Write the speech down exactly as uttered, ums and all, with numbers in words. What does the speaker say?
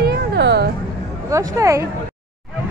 Lindo! Gostei.